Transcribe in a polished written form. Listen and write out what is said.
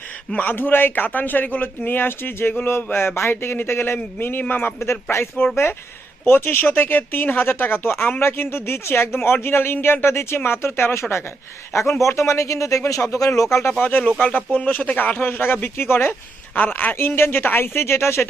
মাধুরাই কাতান শাড়িগুলো নিয়ে আসছি, যেগুলো বাইরে থেকে নিতে গেলে মিনিমাম আপনাদের প্রাইস পড়বে 2500 থেকে 3000 টাকা। তো আমরা কিন্তু দিচ্ছি একদম অরিজিনাল ইন্ডিয়ানটা দিচ্ছি মাত্র 1300 টাকায়। এখন বর্তমানে কিন্তু দেখবেন সব দোকানে লোকালটা পাওয়া যায়, লোকালটা 1500 থেকে 1800 টাকা বিক্রি করে। আর ইন্ডিয়ান যেটা আইসি যেটা সেটা।